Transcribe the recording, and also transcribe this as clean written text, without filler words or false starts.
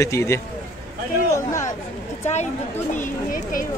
Ti di. Kei role na kichai in tuni hi kei.